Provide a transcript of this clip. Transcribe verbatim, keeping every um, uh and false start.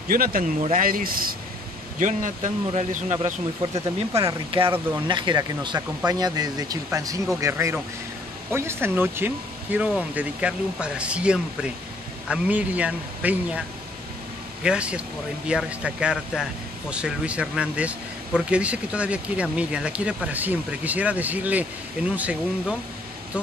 Jonathan Morales, Jonathan Morales, un abrazo muy fuerte también para Ricardo Nájera, que nos acompaña desde Chilpancingo, Guerrero. Hoy esta noche quiero dedicarle un para siempre a Miriam Peña. Gracias por enviar esta carta, José Luis Hernández, porque dice que todavía quiere a Miriam, la quiere para siempre. Quisiera decirle en un segundo